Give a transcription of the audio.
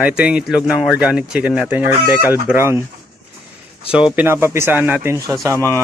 Ito yung itlog ng organic chicken natin, or Dekalb Brown. So pinapapisaan natin siya sa mga